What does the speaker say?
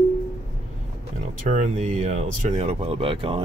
And I'll turn the, let's turn the autopilot back on.